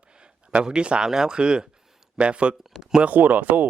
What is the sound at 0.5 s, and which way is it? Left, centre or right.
Speech, right.